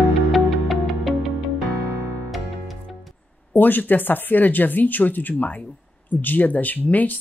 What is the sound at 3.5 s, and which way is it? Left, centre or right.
Speech, left.